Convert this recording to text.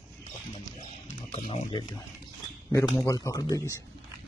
मैं करना हूँ ले लूँ, मेरा मोबाइल पकड़ दे।